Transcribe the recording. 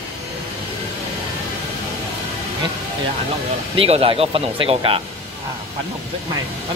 係啊，unlock 咗啦。呢個就係嗰個粉紅色嗰架。啊，粉紅色唔係粉。